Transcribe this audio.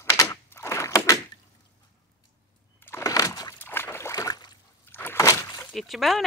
Get your bone.